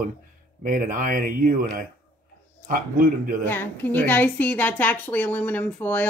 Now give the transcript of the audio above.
And made an I and a U, and I hot glued them to the Yeah, can you guys see that's actually aluminum foil?